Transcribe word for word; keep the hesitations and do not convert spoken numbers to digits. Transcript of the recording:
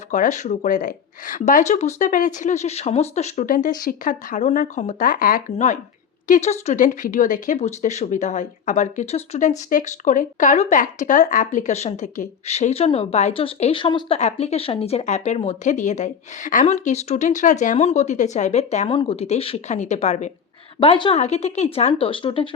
করা শুরু করে দেয়। বাইজু বুঝতে পেরেছিল যে সমস্ত স্টুডেন্টদের শিক্ষার ধারণার ক্ষমতা এক নয়। কিছু স্টুডেন্ট ভিডিও দেখে বুঝতে সুবিধা হয়, আবার কিছু স্টুডেন্টস টেক্সট করে, কারো প্র্যাকটিক্যাল অ্যাপ্লিকেশন থেকে। সেই জন্য বাইজুস এই সমস্ত অ্যাপ্লিকেশন নিজের অ্যাপের মধ্যে দিয়ে দেয়। এমনকি স্টুডেন্টরা যেমন গতিতে চাইবে তেমন গতিতেই শিক্ষা নিতে পারবে। বাইজু আগে থেকেই জানতো স্টুডেন্টরা।